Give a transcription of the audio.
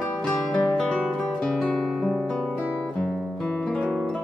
(no speech)